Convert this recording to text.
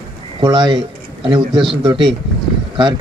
కుళాయి అనే ఉద్దేశంతో.